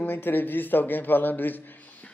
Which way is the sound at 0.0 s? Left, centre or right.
Left.